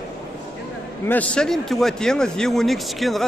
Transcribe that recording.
Mass Salim Twati d yiwen i yettekkin dɣa.